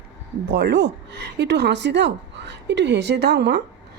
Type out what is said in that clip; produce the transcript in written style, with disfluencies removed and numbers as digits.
বলো, একটু হাসি দাও, একটু হেসে দাও মা।